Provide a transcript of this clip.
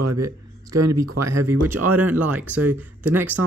It. It's going to be quite heavy, which I don't like. So the next time